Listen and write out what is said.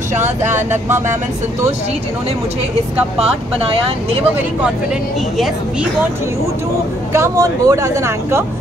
Shaz and Nagma ma'am and Santosh ji, जिन्होंने मुझे इसका part बनाया। And they were very confident कि yes, we want you to come on board as an anchor.